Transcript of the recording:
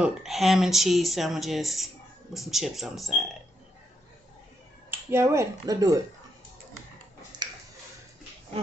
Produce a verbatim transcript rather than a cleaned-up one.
Ham and cheese sandwiches with some chips on the side. Y'all ready? Let's do it.